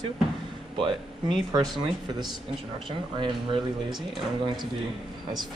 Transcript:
To. But me personally, for this introduction, I am really lazy and I'm going to do as